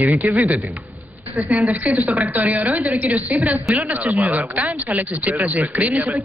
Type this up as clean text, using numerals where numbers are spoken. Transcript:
Και δείτε την. Στη συνέντευξή του στο πρακτορείο Ρόιτερ, ο κύριος Τσίπρας. Μιλώντας στο New York Times, ο Αλέξης Τσίπρας διευκρίνησε.